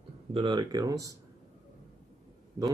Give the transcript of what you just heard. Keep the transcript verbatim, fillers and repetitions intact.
De la récurrence.